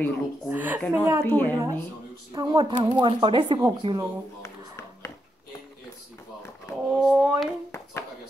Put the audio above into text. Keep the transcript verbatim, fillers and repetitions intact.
Lukuja, eikä ne ไม่ยากถูกแล้ว pieniä. ทั้งหมดทั้งมวลเขาได้สิบหกยูโร โอ้ย Sakarias.